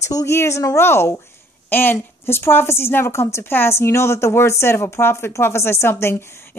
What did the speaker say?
2 years in a row, and his prophecies never come to pass. And you know that the word said if a prophet prophesies something